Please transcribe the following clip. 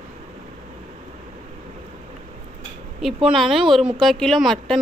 இப்போது நான் ஒரு 3/4 கிலோ மட்டன்.